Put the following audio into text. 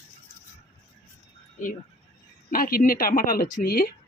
ఇగో నాకు ఇన్ని టమాటాలు వచ్చినాయి.